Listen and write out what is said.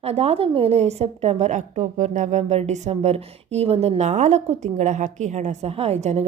ಅದಾದ ಮೇಲೆ September, October, November, December ಈ ಒಂದು 4 ತಿಂಗಳ ಅಕ್ಕಿ ಹಣ ಸಹ.